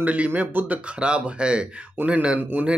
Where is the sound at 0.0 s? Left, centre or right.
Right.